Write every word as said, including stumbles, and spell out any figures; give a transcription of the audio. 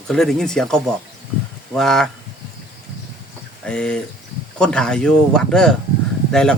ก็เลยได้ยินเสียงเขาบอกว่า ไอ้คนถ่ายอยู่วัดเด้อได้แล้ว